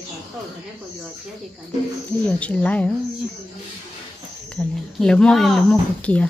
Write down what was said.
Giờ chỉ lại á. Lỡ mò kia.